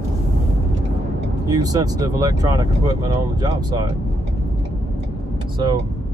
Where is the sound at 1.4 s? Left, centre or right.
Centre.